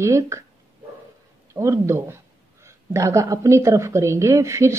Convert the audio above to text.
1 और 2। धागा अपनी तरफ करेंगे, फिर